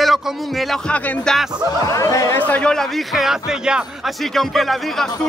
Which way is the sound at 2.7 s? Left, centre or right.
Centre.